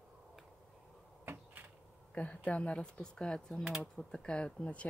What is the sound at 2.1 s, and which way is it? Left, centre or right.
Speech, left.